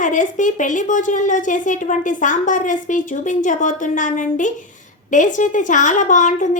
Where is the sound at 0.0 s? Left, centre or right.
Left.